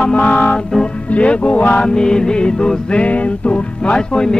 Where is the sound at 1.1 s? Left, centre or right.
Left.